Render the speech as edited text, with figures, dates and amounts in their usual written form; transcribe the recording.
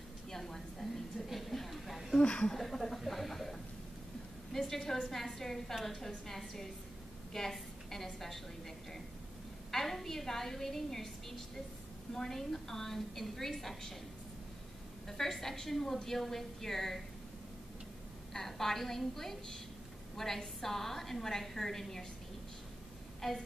Young ones that need to make and graduate. Mr. Toastmaster, fellow Toastmasters, guests, and especially Victor. I will be evaluating your speech this morning in three sections. The first section will deal with your body language, what I saw and what I heard in your speech, as